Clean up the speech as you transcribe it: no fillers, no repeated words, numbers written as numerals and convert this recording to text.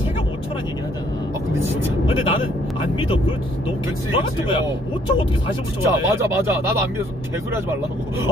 체감 5초란 얘기 하잖아. 아, 근데 진짜. 근데 나는 안 믿어. 그 너무 구라 같은 거야. 5초가 어떻게 45초가 돼? 진짜 맞아 맞아. 나도 안 믿어서 개소리 하지 말라고.